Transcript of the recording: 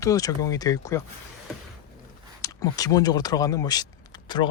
적용이 되어 있고요. 뭐 기본적으로 들어가는.